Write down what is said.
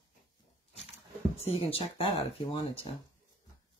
So you can check that out if you wanted to.